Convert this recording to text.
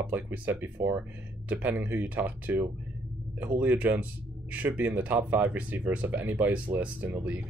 Like we said before, depending who you talk to, Julio Jones should be in the top 5 receivers of anybody's list in the league.